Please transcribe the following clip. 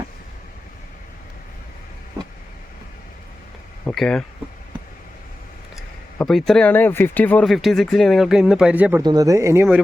Okay, അപ്പോൾ ഇത്രയാണ് 54 56 നിങ്ങൾക്ക് ഇന്ന് പരിചയപ്പെടുത്തുന്നത്. ഇനിയും ഒരു